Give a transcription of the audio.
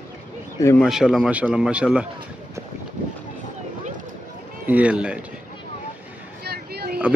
ये माशाल्लाह माशाल्लाह माशाल्लाह, ये ले जी। अभी।